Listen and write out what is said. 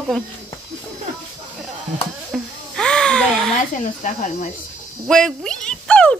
Doña Marce nos trajo almuerzo. ¡Huevito!